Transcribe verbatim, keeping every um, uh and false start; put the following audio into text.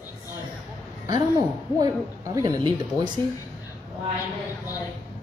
I don't know. Who are, are we gonna leave the boys here?